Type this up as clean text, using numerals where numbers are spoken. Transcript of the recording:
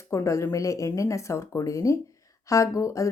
ಅದ್ರ ಮೇಲೆ ಎಣ್ಣೆನ ಸವರ್ಕೊಂಡಿದ್ದೀನಿ. ಹಾಗೂ ಅದ್ರ